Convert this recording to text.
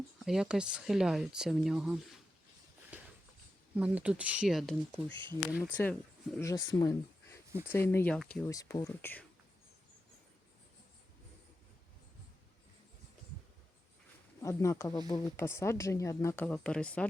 А якось схиляються в нього. У мене тут ще один кущ є. Ну це жасмин. Ну це і ніякий ось поруч. Однаково були посаджені, однаково пересаджені.